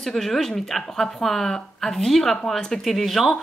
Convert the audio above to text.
Ce que je veux, je me dis apprends à vivre, apprends à respecter les gens.